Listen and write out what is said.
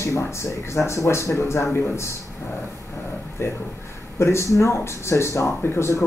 You might say, because that's a West Midlands ambulance vehicle. But it's not so stark because, of course,